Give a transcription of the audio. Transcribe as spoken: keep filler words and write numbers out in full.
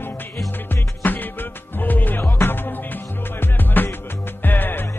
Die ich mir täglich gebe. Oh, wie der Orgasmus, den ich nur bei Rap erlebe. S.